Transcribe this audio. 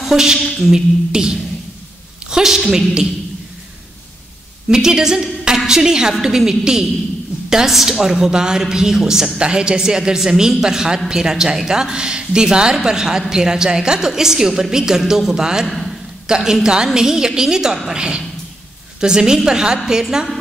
खुश्क मिट्टी, खुश्क मिट्टी, मिट्टी doesn't actually have to be मिट्टी, डस्ट और गुबार भी हो सकता है। जैसे अगर ज़मीन पर हाथ फेरा जाएगा, दीवार पर हाथ फेरा जाएगा, तो इसके ऊपर भी गर्दो गुबार का इम्कान नहीं, यकीनी तौर पर है। तो ज़मीन पर हाथ फेरना।